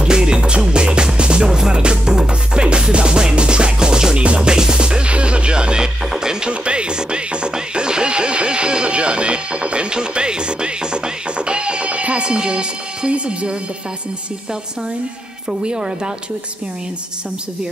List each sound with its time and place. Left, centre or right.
0.0 s music: right
4.2 s music: right
4.5 s music: right
6.5 s music: right
12.2 s music: right
15.6 s speech: right